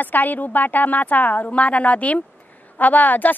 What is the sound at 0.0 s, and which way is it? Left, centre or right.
A woman's voice, left.